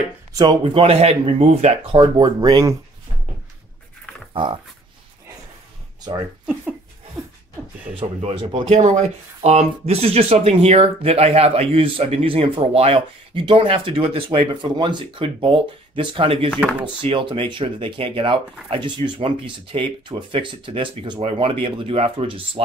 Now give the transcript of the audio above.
So we've gone ahead and removed that cardboard ring. Sorry. I was hoping Billy was going to pull the camera away. This is just something here that I have. I've been using them for a while. You don't have to do it this way, but for the ones that could bolt, this kind of gives you a little seal to make sure that they can't get out. I just used one piece of tape to affix it to this because what I want to be able to do afterwards is slide.